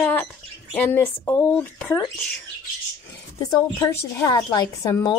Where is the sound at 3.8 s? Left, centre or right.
Centre.